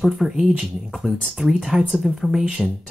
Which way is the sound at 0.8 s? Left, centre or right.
Centre.